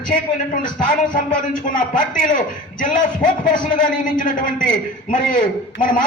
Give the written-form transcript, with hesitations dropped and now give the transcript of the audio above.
ప్రత్యేకమైనటువంటి స్థానం సంపాదించుకున్న పార్టీలో జిల్లా స్పోక్స్ పర్సన్ గా నియమించినటువంటి మరి మన.